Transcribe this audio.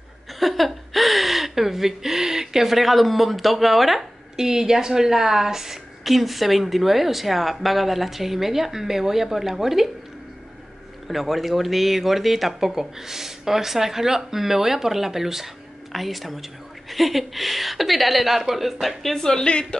En fin, que he fregado un montón ahora. Y ya son las 15:29, o sea, van a dar las 3:30. Me voy a por la Gordi. Bueno, Gordi, Gordi, Gordi tampoco. Vamos a dejarlo. Me voy a por la pelusa. Ahí está mucho mejor. Al final el árbol está aquí solito.